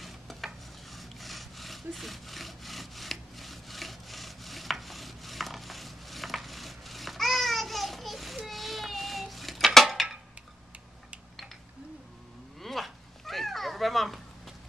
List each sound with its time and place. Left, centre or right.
0.0 s stir: centre
0.9 s sawing: centre
12.5 s a sound: centre